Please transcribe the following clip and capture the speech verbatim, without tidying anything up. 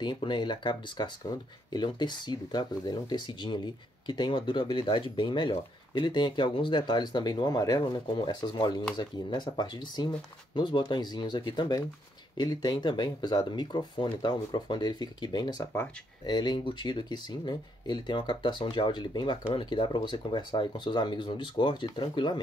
Tempo, né, ele acaba descascando. Ele é um tecido, tá, rapaziada? Ele é um tecidinho ali que tem uma durabilidade bem melhor. Ele tem aqui alguns detalhes também no amarelo, né, como essas molinhas aqui nessa parte de cima, nos botõezinhos aqui também. Ele tem também, apesar do microfone, tá? O microfone dele fica aqui bem nessa parte. Ele é embutido aqui sim, né? Ele tem uma captação de áudio ali bem bacana, que dá pra você conversar aí com seus amigos no Discord tranquilamente.